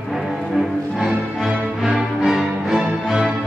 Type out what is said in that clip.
(no speech)